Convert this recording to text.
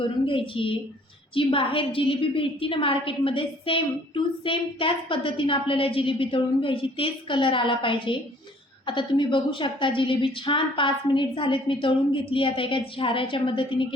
करून घ्यायची आहे. जी बाहेर जिलेबी भेटती ना मार्केटमध्ये, same to same त्याच पद्धतीनं आपल्याला जिलेबी तळून घ्यायची, तेच कलर आला पाहिजे. आता तुम्ही बघू शकता, जिलेबी छान 5 मिनिट झालेत, मी तळून घेतली. आता एका झाऱ्याच्या मदतीने.